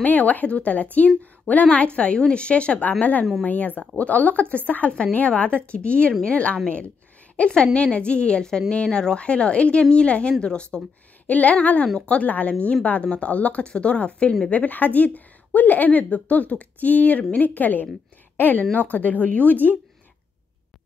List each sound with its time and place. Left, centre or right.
0.0 s a woman's voice: left
11.2 s a woman's voice: left